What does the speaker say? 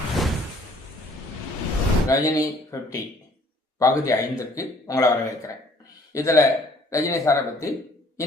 ரஜினி 50 பகுதி 5ற்கு உங்களை வரவேற்கிறேன். இதில் ரஜினி சாரை பற்றி